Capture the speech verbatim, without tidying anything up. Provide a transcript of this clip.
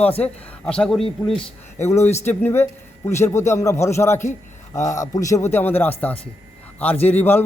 আছে। আশা করি পুলিশ এগুলো স্টেপ নেবে। পুলিশের প্রতি আমরা ভরসা রাখি, আহ, পুলিশের প্রতি আমাদের আস্থা আছে। আর যে রিভলভার।